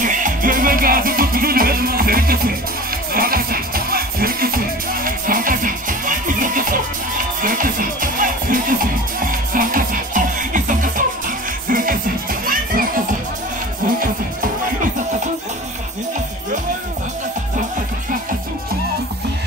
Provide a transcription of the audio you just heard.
Bebengazi ukuthi.